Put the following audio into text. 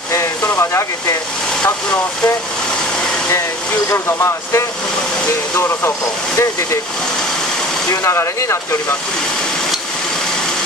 その場で上げて格納して、90度回して、道路走行で出ていくという流れになっております。